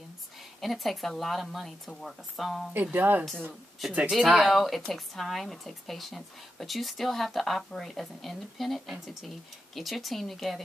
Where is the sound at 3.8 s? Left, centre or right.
Centre.